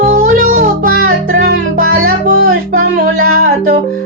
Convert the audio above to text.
పూలు పత్రం ఫల పుష్పములతో.